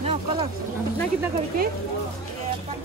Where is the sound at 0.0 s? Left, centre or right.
Centre.